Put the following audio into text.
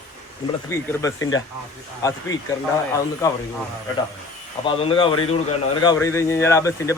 നമ്മുടെ സ്പീക്കർ ബസ്സിന്റെ ആ സ്പീക്കറിന്റെ അതൊന്ന് കവർ ചെയ്ത് കൊടുക്കണം കേട്ടോ. അപ്പൊ അതൊന്ന് കവർ ചെയ്ത് കൊടുക്കണം. അങ്ങനെ കവർ ചെയ്ത് കഴിഞ്ഞ് കഴിഞ്ഞാൽ ആ ബസ്സിന്റെ.